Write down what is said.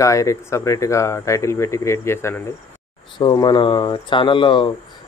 సపరేట్గా టైటిల్ పెట్టి క్రియేట్ చేశానండి. సో మన ఛానల్లో.